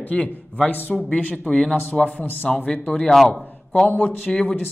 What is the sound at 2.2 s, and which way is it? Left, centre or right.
Speech, left.